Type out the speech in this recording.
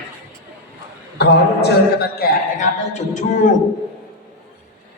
ขอเรียนเชิญกำนันแก่นะครับได้จุดธูป